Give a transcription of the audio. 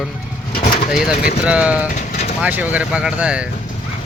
तर इथं मित्र मासे वगैरे पकडताय.